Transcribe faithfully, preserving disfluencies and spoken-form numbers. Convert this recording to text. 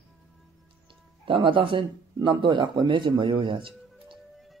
ད ང དང སེམས རྣམ རྟོག ཡག པོ མེད ཅེས མ ཡོད ཡ ཅིག།